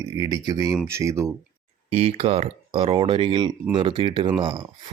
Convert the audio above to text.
ഇടിക്കുകയും ചെയ്തു. ഈ കാർ റോഡരികിൽ നിർത്തിയിട്ടിരുന്ന.